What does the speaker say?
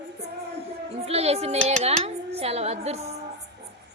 ఇంట్లో చేసిన నెయ్యేగా చాలా అద్దర్స్.